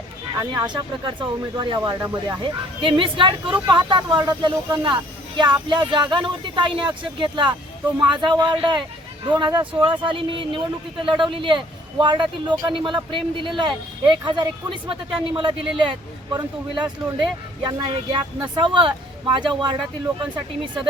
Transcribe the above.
आणि अशा प्रकारचा उमेदवार या वार्डामध्ये आहे. ते मिसगाईड करू पाहतात वार्डातल्या लोकांना की आपल्या जागांवरती ताईने आक्षेप घेतला. तो माझा वार्ड आहे. 2016 साली मी निवडणूक तिथे लढवलेली आहे. वार्डातील लोकांनी मला प्रेम दिलेलं आहे. 1019 मतं त्यांनी मला दिलेले आहेत. परंतु विलास लोंढे यांना हे ज्ञात नसावं. माझ्या वार्डातील लोकांसाठी मी सदैव.